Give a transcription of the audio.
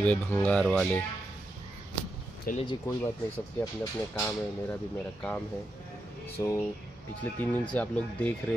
हुए भंगार वाले। चलिए जी, कोई बात नहीं, सबके अपने अपने काम है, मेरा भी मेरा काम है। सो पिछले 3 दिन से आप लोग देख रहे।